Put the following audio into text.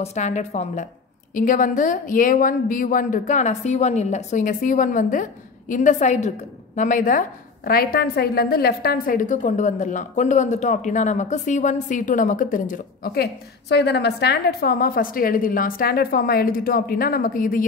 Standard ஃபார்மில். இங்கே வந்து A1 B1 இருக்குது, ஆனால் C1 இல்லை. ஸோ இங்கே C1 வந்து இந்த சைடு இருக்குது. நம்ம இதை ரைட் ஹேண்ட் சைட்லேருந்து லெஃப்ட் ஹேண்ட் சைடுக்கு கொண்டு வந்துடலாம். கொண்டு வந்துட்டோம் அப்படின்னா நமக்கு C1 C2 நமக்கு தெரிஞ்சிடும். ஓகே, ஸோ இதை நம்ம ஸ்டாண்டர்ட் ஃபார்மாக ஃபஸ்ட்டு எழுதிடலாம். ஸ்டாண்டர்ட் ஃபார்மாக எழுதிட்டோம் அப்படின்னா நமக்கு இது